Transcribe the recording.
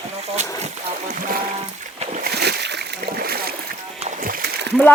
Ano to? Apat na.